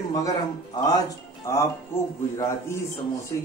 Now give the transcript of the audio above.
मगर हम आज आपको गुजराती समोसे।